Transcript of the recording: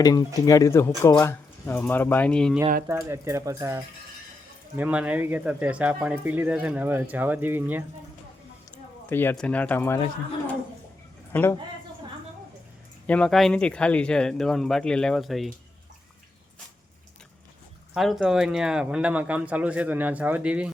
ગાડી તો હુકવવા. મારા બાની ત્યાં હતા, અત્યારે પાછા મહેમાન આવી ગયા હતા, તે ચા પાણી પી લીધા છે ને હવે જવા દેવી. ત્યાં તૈયાર થઈને આટા મારે છે. હંડો એમાં કાંઈ નથી, ખાલી છે, દવાની બાટલી લેવા છે એ. સારું, તો હવે ત્યાં ભંડામાં કામ ચાલુ છે તો ત્યાં જવા દેવી.